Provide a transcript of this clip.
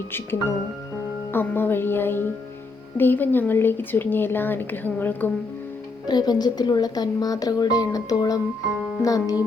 വീക്ഷിക്കുന്നു. അമ്മ വഴിയായി ദൈവം ഞങ്ങളിലേക്ക് ചൊരിഞ്ഞ എല്ലാ അനുഗ്രഹങ്ങൾക്കും പ്രപഞ്ചത്തിലുള്ള തന്മാത്രകളുടെ എണ്ണത്തോളം നന്ദിയും.